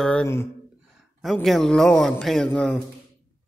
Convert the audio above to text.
And I'm getting low on painkillers.